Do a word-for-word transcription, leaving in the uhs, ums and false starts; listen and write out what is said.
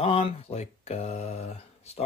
On, like uh, Star.